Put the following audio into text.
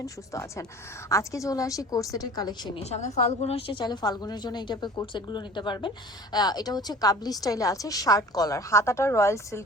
সুস্থ আছেন। আজকে চলে আসি কোর্সেটের কালেকশন নিয়ে। সামনে ফাল্গুন আসছে, চাইলে ফাল্গুনের জন্য এই টাইপের কোর্সেটগুলো নিতে পারবেন। এটা হচ্ছে কাবলি স্টাইলে আছে, শার্ট কলার, হাতাটা রয়্যাল সিল্ক।